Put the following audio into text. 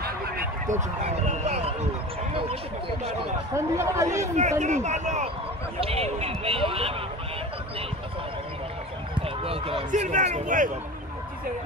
Sandi, Sandi.